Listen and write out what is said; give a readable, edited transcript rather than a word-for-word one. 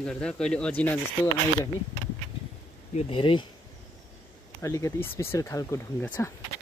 गर्दा कहिले अजिना जस्तो आइरहने। यो धेरै अलिकति स्पेसल खालको ढुङ्गा छ।